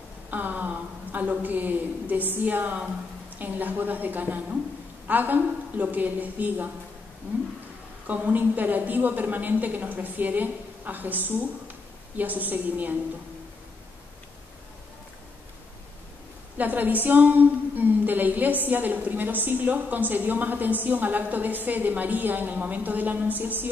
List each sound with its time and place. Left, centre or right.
0.3 s a woman's voice: right
8.1 s a woman's voice: right
16.5 s a woman's voice: right